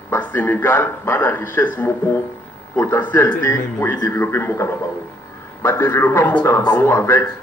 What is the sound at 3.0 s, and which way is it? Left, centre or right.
A man's voice, left.